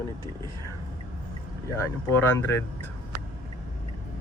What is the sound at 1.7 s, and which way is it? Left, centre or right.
Speech, centre.